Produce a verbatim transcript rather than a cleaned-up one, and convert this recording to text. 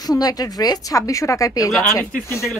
সুন্দর একটা ড্রেস ছাব্বিশশো টাকায় পেয়ে যাচ্ছেন। এগুলো আনস্টিচ কিনতে গেলে।